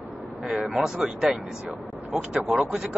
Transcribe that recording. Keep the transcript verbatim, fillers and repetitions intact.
えー、ものすごい痛いんですよ。起きてご、ろくじか